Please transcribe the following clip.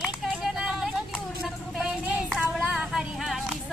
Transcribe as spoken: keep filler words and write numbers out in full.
एक जनार्दनी पूर्ण कृपेने सावळा हरी हा.